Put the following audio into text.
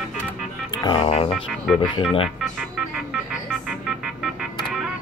Oh, that's rubbish, isn't it?